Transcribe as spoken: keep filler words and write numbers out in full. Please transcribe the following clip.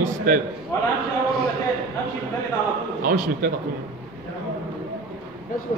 نص التالت. ولا همشي أول ولا تاني، همشي التالت على طول. همشي من التالت على طول.